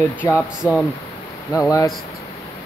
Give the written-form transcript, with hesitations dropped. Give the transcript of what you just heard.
Chop some, not last.